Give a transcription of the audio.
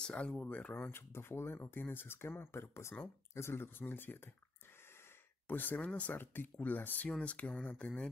Algo de Revenge of the Fallen o tiene ese esquema, pero pues no, es el de 2007. Pues se ven las articulaciones que van a tener.